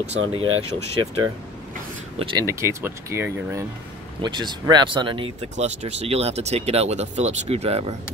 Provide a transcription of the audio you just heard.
Hooks onto your actual shifter, which indicates what gear you're in, which is wraps underneath the cluster, so you'll have to take it out with a Phillips screwdriver.